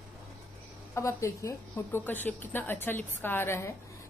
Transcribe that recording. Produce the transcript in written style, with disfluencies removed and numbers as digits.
अब आप देखिए होठों का शेप कितना अच्छा लिप्स का आ रहा है।